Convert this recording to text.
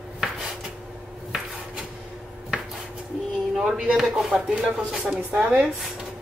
Y no olviden de compartirlo con sus amistades.